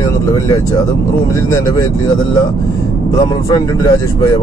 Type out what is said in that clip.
തന്നിട്ടുള്ള വെള്ളിയാഴ്ച. അതും റൂമിലിരുന്നതിന്റെ പേരിൽ. അതല്ല, ഇപ്പൊ നമ്മൾ ഫ്രണ്ട് ഉണ്ട് രാജേഷ് ഭായി.